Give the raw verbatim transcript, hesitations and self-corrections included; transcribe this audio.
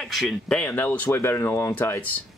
Damn, that looks way better than the long tights.